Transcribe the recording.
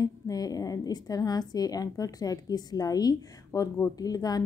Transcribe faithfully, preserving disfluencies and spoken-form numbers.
इस तरह से एंकर थ्रेड की सिलाई और गोटी लगानी।